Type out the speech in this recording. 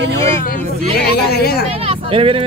Llega, llega, llega. Viene, viene.